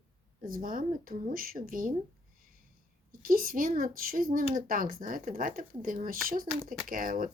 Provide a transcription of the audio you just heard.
з вами, тому що він, якийсь він, от щось з ним не так, знаєте, давайте подивимося, що з ним таке. От.